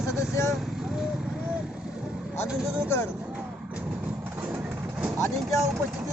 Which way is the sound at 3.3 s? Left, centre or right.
Centre.